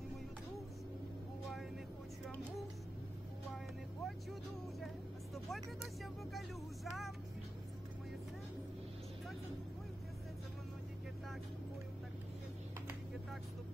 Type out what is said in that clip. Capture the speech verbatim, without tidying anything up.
Мою душу, буває, не хочу, я мушу, буває, не хочу дуже, а з тобою під дощем по калюжам. Поцілуй моє серце, що так за тобою трясеться, воно тільки так з тобою, так б'ється, тільки так з тобою.